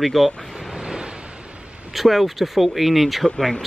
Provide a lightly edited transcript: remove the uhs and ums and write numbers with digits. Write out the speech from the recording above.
We got 12 to 14 inch hook lengths.